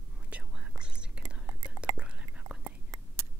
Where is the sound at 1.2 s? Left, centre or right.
Right.